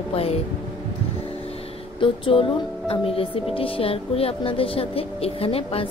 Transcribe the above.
উপায়ে। তো চলুন আমি রেসিপিটি শেয়ার করি আপনাদের সাথে। এখানে 5